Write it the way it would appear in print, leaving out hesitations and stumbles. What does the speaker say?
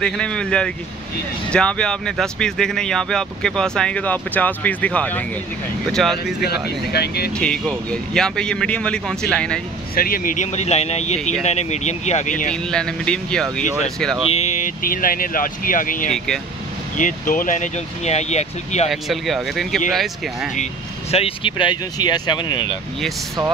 देखने में मिल जाएगी। जहाँ पे आपने 10 पीस देखने, यहाँ पे आपके पास आएंगे तो आप 50 पीस दिखा देंगे। 50 पीस दिखा देंगे। ठीक हो गया। यहाँ पे ये मीडियम वाली कौन सी लाइन है जी? सर ये मीडियम वाली लाइन है, ये 3 लाइनें मीडियम की आ गई हैं। 3 लाइनें मीडियम की आ गई, और इसके अलावा ये 3 लाइनें लार्ज की आ गई हैं। ठीक है। ये 2 लाइनें जो सी हैं ये एक्सल की आ गई। एक्सल की आ गई। तो इनके प्राइस क्या है? जी सर इसकी प्राइस जो सी है 700 है। ये 100।